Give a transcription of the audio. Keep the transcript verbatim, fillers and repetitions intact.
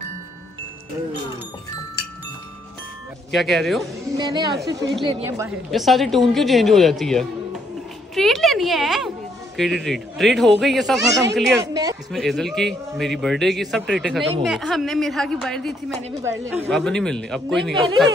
क्या कह रहे हो? मैंने आपसे ट्रीट लेनी है बाहर। ये सारी टून क्यों चेंज हो जाती है? ट्रीट लेनी है। Credit treat treat हो गई, ये सब खत्म, क्लियर। इसमें एजल की, मेरी बर्थडे की सब ट्रीटें खत्म हो गई। हमने मेरा की बर्थडे दी थी, मैंने भी बर्थडे लेनी। अब नहीं मिलनी, अब कोई नहीं, अब।